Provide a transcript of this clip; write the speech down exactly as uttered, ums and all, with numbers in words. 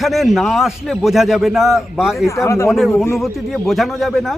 এখানে না আসলে বোঝা যাবে না, বা এটা মনের অনুভূতি দিয়ে বোঝানো যাবে না।